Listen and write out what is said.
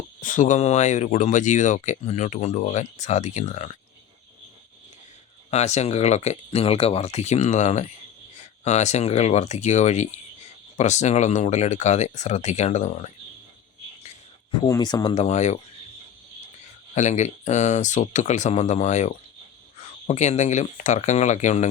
സുഗമമായ ഒരു കുടുംബജീവിതമൊക്കെ മുന്നോട്ട് കൊണ്ടുപോകാൻ സാധിക്കുന്നതാണ്. ആശങ്കകളൊക്കെ നിങ്ങൾക്ക് വർദ്ധിക്കുന്നതാണ്. ആശങ്കകൾ വർദ്ധിക്കുക വഴി പ്രശ്നങ്ങളൊന്നും ഉടലെടുക്കാതെ ശ്രദ്ധിക്കേണ്ടതുമാണ്. ഭൂമി സംബന്ധമായോ അല്ലെങ്കിൽ സ്വത്തുക്കൾ സംബന്ധമായോ ഒക്കെ എന്തെങ്കിലും തർക്കങ്ങളൊക്കെ ഉണ്ടെങ്കിൽ.